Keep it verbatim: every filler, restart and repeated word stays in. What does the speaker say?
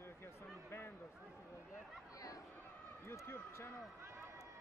You have some band or something like that? Yeah. YouTube channel?